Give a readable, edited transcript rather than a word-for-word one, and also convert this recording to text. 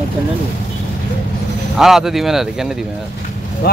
আর হাতে দিবেন আর কেন দিবেন?